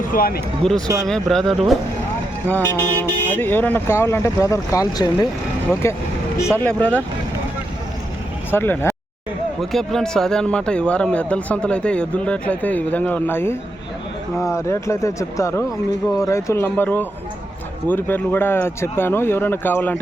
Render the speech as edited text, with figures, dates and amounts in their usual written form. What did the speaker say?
స్వామి. గురుస్వామి brother. అది ఎవరైనా కావాలంటే బ్రదర్ కాల్ చేయండి. ఓకే, సర్లే బ్రదర్, సర్లేనా. ఓకే ఫ్రెండ్స్, అదే అనమాట. ఈ వారం ఎద్దుల సంతలు అయితే ఎద్దుల రేట్లు అయితే ఈ విధంగా ఉన్నాయి. రేట్లు అయితే చెప్తారు మీకు. రైతుల నంబరు, ఊరి పేర్లు కూడా చెప్పాను. ఎవరైనా కావాలంటే.